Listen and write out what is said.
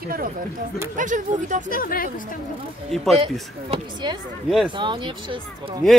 Na rower, to. Tak, żeby był widoczny. Dobra, jakoś tam. I podpis. Podpis jest? Jest. No nie wszystko. Nie.